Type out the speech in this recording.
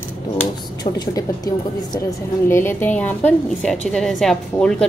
तो छोटे छोटे पत्तियों को भी इस तरह से हम ले लेते हैं यहाँ पर। इसे अच्छी तरह से आप फोल्ड कर।